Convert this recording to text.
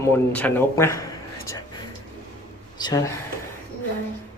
มนชนกนะ ใช่ คืออะไร